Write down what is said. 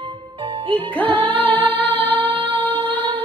Ikaw.